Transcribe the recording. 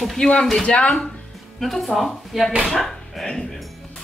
Kupiłam, wiedziałam. No to co? Ja pierwsza? Ja nie wiem.